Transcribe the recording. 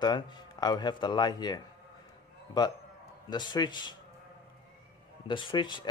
I will have the light here, but the switch.